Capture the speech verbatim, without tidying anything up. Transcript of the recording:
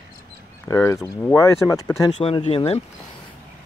There is way too much potential energy in them.